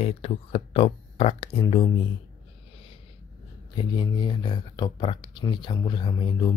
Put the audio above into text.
Yaitu ketoprak Indomie. Jadi ini ada ketoprak ini dicampur sama Indomie.